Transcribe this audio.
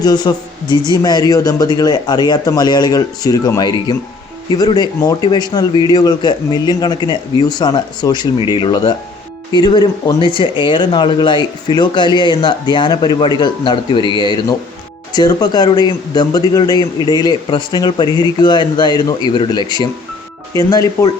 Joseph, Jiji Mario ദമ്പതികളെ അറിയാത്ത മലയാളികൾ ചുരുക്കമായിരിക്കും. ഇവരുടെ മോട്ടിവേഷണൽ വീഡിയോകൾക്ക് മില്യൺ കണക്കിന് വ്യൂസാണ് സോഷ്യൽ മീഡിയയിലുള്ളത്. ഇരുവരും ഒന്നിച്ച് ഏറെ നാളുകളായി ഫിലോകാലിയ എന്ന ധ്യാന പരിപാടികൾ നടത്തിവരികയായിരുന്നു. ചെറുപ്പക്കാരുടെയും ദമ്പതികളുടെയും ഇടയിലെ പ്രശ്നങ്ങൾ പരിഹരിക്കുക എന്നതായിരുന്നു ഇവരുടെ ലക്ഷ്യം. എന്നാലിപ്പോൾ